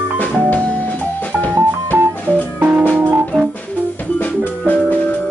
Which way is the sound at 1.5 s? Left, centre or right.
Right.